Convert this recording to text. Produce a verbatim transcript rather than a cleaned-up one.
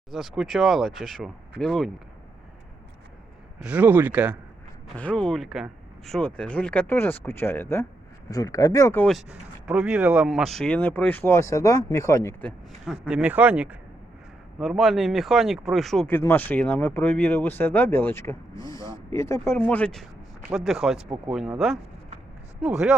Заскучала чи що? Білунька. Жулька. Жулька. Що ти? Жулька теж скучає, да? Жулька. А білка ось провірила машини, пройшлася, да? Механік ти? Ти механік? Нормальний механік пройшов під машинами, провірив усе, да, білочка? Ну да. І тепер може віддихати спокійно, да? Ну, грязь.